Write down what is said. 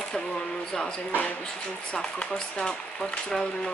Avevo usato e mi era piaciuto un sacco, costa 4,90 euro.